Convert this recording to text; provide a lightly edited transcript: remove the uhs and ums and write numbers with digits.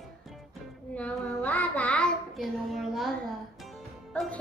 No more lava. Yeah, no more lava. Okay.